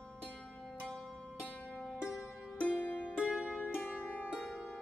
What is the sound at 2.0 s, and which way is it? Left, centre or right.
Music, centre.